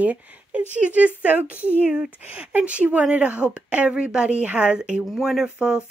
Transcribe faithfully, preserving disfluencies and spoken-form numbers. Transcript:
And she's just so cute. And she wanted to hope everybody has a wonderful,